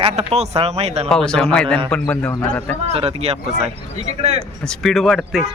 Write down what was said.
आता पावसाळा मैदान. पावसाळा मैदान पण बंद होणार आता. परत गॅपच आहे. स्पीड वाढते.